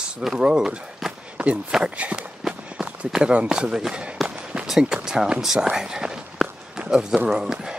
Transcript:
The road, in fact, to get onto the Tinkertown side of the road.